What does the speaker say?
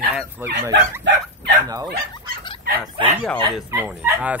Absolute mess. I know. I see y'all this morning. I